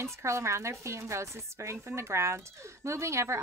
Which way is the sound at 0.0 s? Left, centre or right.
Right.